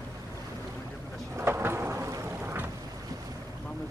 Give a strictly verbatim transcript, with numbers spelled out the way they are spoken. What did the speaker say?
Będziemy gasili. Mamy.